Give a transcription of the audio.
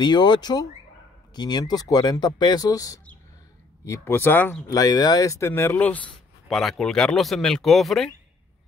Di 8, 540 pesos. Y pues la idea es tenerlos para colgarlos en el cofre.